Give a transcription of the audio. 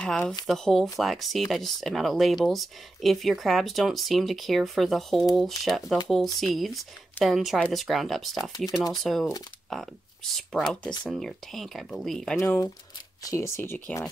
Have the whole flaxseed. I just am out of labels. If your crabs don't seem to care for the whole seeds, then try this ground up stuff. You can also sprout this in your tank, I believe. I know chia seed you can. I